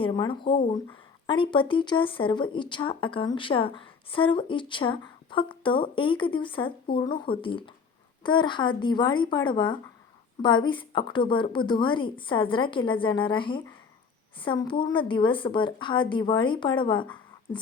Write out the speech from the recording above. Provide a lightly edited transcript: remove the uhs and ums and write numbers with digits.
निर्माण होऊन आणि पतीच्या सर्व इच्छा आकांक्षा, सर्व इच्छा फक्त एक दिवसात पूर्ण होतील. तर हा दिवाळी पाडवा 22 ऑक्टोबर बुधवारी साजरा केला जाणार आहे. संपूर्ण दिवसभर हा दिवाळी पाडवा.